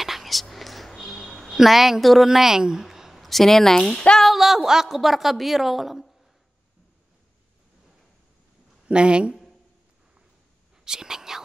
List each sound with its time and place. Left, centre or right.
0.0 s a sound: centre
2.2 s speech: centre
8.8 s speech: right
10.9 s whispering: centre